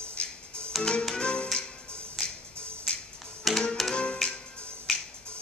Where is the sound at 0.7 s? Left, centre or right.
Centre.